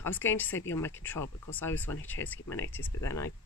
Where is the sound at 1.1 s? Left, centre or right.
Left.